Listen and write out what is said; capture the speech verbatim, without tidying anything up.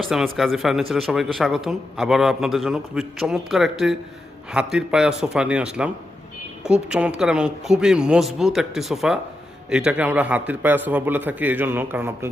M S কাজী ফার্নিচারে সবাইকে স্বাগতম। আবারও আপনাদের জন্য খুবই চমৎকার একটি হাতির পায়া সোফা নিয়ে আসলাম। খুব চমৎকার এবং খুবই মজবুত একটি সোফা। এইটাকে আমরা হাতির পায়া সোফা বলে থাকি এই জন্য, কারণ আপনি।